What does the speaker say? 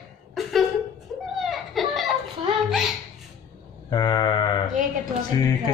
Nah, Ye, kedua si ketiga.